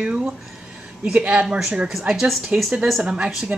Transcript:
You could add more sugar because I just tasted this and I'm actually going